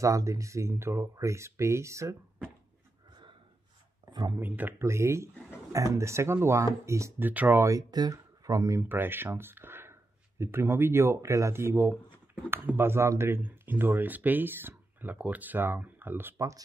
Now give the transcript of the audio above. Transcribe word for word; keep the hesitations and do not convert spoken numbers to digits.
Aldrin into Race Space from Interplay, and the second one is Detroit from Impressions. Il primo video relativo a Buzz Aldrin into Race Space, la corsa allo spazio.